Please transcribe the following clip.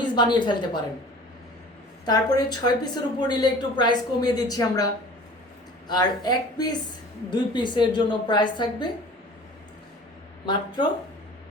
বানিয়ে ফেলতে পারেন। তারপরে 6 পিসের উপর নিলে একটু প্রাইস কমিয়ে দিচ্ছি আমরা। আর 1 পিস 2 পিসের জন্য প্রাইস থাকবে মাত্র।